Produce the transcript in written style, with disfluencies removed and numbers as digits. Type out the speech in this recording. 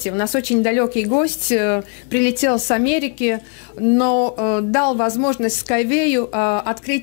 У нас очень далекий гость, прилетел с Америки, но дал возможность Skyway открыть.